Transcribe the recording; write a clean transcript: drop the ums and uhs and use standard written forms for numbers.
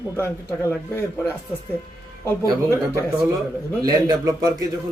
মোটা অঙ্কের টাকা লাগবে। এরপরে আস্তে আস্তে অল্প অল্প করে একটা এবং ব্যাপারটা হলো asset হয়ে গেল। এবং ল্যান্ড ডেভেলপারকে যখন।